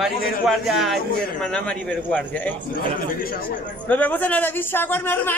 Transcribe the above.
Maribel Guardia, ay, mi hermana Maribel Guardia. Nos vemos en el baby shower, mi hermana.